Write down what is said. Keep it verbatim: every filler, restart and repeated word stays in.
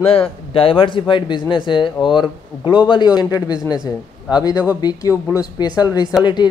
इतना diversified business है और globally oriented business है। अभी देखो B cube blue special रिसालिटी।